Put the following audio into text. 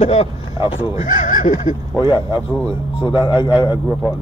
Absolutely. Well, yeah, absolutely. So that I grew up out in